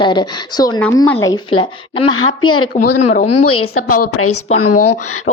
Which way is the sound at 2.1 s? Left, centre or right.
Left.